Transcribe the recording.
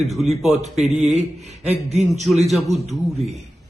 ধুলিপথ পেরিয়ে একদিন চলে যাব দূরে।